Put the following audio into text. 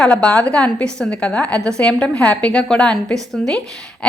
చాలా బాధగా అనిపిస్తుంది కదా, at the same time హ్యాపీగా కూడా అనిపిస్తుంది.